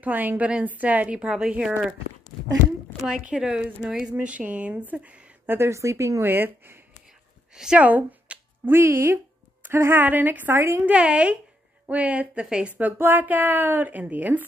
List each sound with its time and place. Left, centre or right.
0.0 s a woman's voice: right; by 1.5 s centre
3.1 s a woman's voice: centre
5.5 s speech: right
6.2 s a woman's voice: right
7.5 s a woman's voice: centre
7.8 s speech: right
8.6 s speech: right
9.6 s music: right
9.9 s a woman's voice: right
10.6 s speech: right
10.9 s a woman's voice: centre
12.6 s a woman's voice: right
12.9 s a woman's voice: right